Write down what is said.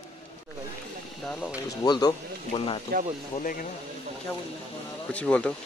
कुछ बोल दो, बोलना है तो। क्या बोलना? बोलेंगे ना। क्या बोलना है? कुछ भी बोल दो।